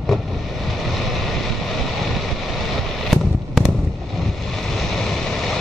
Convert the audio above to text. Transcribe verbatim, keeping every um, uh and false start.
(no speech)